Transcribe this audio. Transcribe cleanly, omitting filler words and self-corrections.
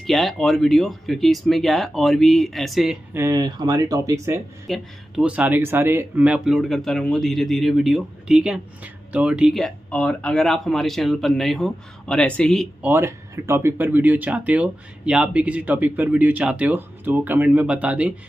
क्या है और वीडियो, क्योंकि इसमें क्या है और भी ऐसे हमारे टॉपिक्स हैं, ठीक है, तो वो सारे के सारे मैं अपलोड करता रहूँगा धीरे धीरे वीडियो, ठीक है। तो ठीक है, और अगर आप हमारे चैनल पर नए हो और ऐसे ही और टॉपिक पर वीडियो चाहते हो या आप भी किसी टॉपिक पर वीडियो चाहते हो तो वो कमेंट में बता दें।